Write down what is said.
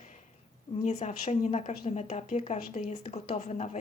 Nie zawsze, nie na każdym etapie każdy jest gotowy na